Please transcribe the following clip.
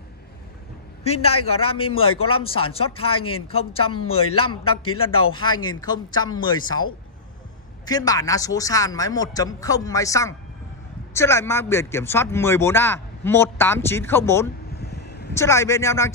Hyundai Grand i10 có năm sản xuất 2015, đăng ký lần đầu 2016. Phiên bản là số sàn, máy 1.0, máy xăng. Chiếc này mang biển kiểm soát 14A 18904. Chiếc này bên em đang